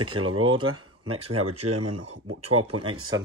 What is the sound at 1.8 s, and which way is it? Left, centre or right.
Speech, right.